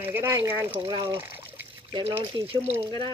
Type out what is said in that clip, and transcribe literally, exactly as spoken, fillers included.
ไหนก็ได้งานของเรา อยากนอนกี่ชั่วโมงก็ได้